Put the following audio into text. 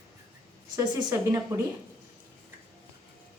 ಸಸಿ ಸಬ್ಬಿನ ಪುಡಿ.